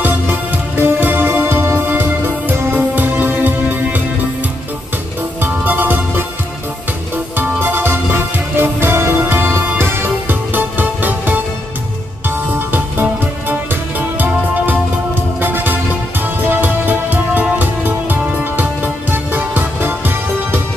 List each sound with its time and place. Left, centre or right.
0.0 s music: right
5.4 s music: right
7.3 s music: right
12.4 s music: right